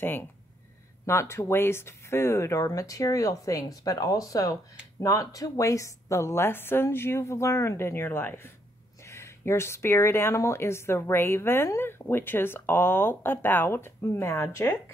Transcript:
Not to waste food or material things, but also not to waste the lessons you've learned in your life. Your spirit animal is the raven, which is all about magic.